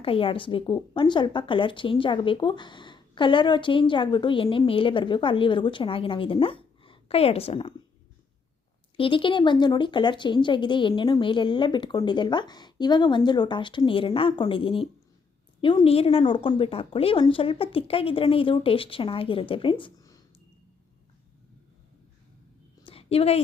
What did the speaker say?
ಕೈ ಆಡಿಸ್ಬೇಕು. ಒಂದು ಸ್ವಲ್ಪ ಕಲರ್ ಚೇಂಜ್ ಆಗಬೇಕು. ಕಲರ್ ಚೇಂಜ್ ಆಗಿಬಿಟ್ಟು ಎಣ್ಣೆ ಮೇಲೆ ಬರಬೇಕು. ಅಲ್ಲಿವರೆಗೂ ಚೆನ್ನಾಗಿ ನಾವು ಇದನ್ನು ಕೈ ಆಡಿಸೋಣ. ಇದಕ್ಕೇ ಬಂದು ನೋಡಿ ಕಲರ್ ಚೇಂಜ್ ಆಗಿದೆ, ಎಣ್ಣೆನೂ ಮೇಲೆಲ್ಲ ಬಿಟ್ಕೊಂಡಿದೆ ಅಲ್ವಾ. ಇವಾಗ ಒಂದು ಲೋಟ ಅಷ್ಟು ನೀರನ್ನು ಹಾಕ್ಕೊಂಡಿದ್ದೀನಿ. ನೀವು ನೀರನ್ನು ನೋಡ್ಕೊಂಡ್ಬಿಟ್ಟು ಹಾಕ್ಕೊಳ್ಳಿ. ಒಂದು ಸ್ವಲ್ಪ ತಿಕ್ಕಾಗಿದ್ರೇ ಇದು ಟೇಸ್ಟ್ ಚೆನ್ನಾಗಿರುತ್ತೆ ಫ್ರೆಂಡ್ಸ್. ಇವಾಗ.